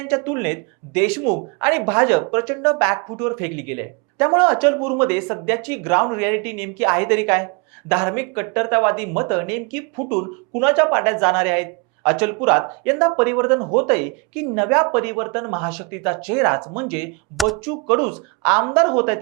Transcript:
यांच्या तुलनेत देशमुख आणि भाजप प्रचंड बॅकफुटवर फेकली गेले. त्यामुळे अचलपूरमध्ये सध्याची ग्राउंड रियालिटी नेमकी आहे तरी काय? धार्मिक कट्टरतावादी मतं नेमकी फुटून कुणाच्या पाट्यात जाणारे आहेत? अचलपुरात यंदा परिवर्तन होत आहे की नव्या परिवर्तन महाशक्तीचा चेहराच म्हणजे बच्चू कडूच आमदार होत आहेत?